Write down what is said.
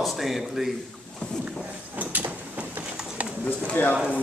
Stand, please. Mr. Calhoun.